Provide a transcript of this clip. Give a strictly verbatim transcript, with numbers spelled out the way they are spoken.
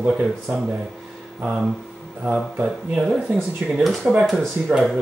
Look at it someday. Um, uh, but you know, there are things that you can do. Let's go back to the C drive.